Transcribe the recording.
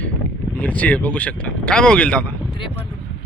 मिरची आहे, बघू शकता. काय भाव गेल दादा? 53.